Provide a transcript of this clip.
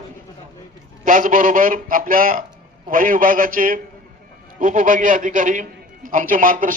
त्याचबरोबर आपल्या वाई विभागाचे उपविभागीय अधिकारी, आमचे मार्गदर्शक.